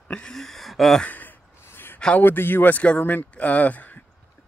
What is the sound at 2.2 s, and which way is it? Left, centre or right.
Speech, left.